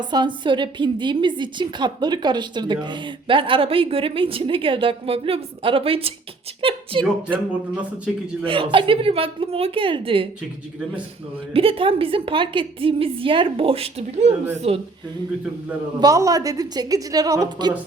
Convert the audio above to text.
Asansöre bindiğimiz için katları karıştırdık. Ya. Ben arabayı göremeyince ne geldi aklıma biliyor musun? Arabayı çekiciler çekti. Yok canım, orada nasıl çekiciler alsın? Ay ne bileyim, aklıma o geldi. Çekici giremezsin oraya. Bir de tam bizim park ettiğimiz yer boştu biliyor musun? Dedim götürdüler arabayı. Vallahi dedim çekiciler alıp Park parası.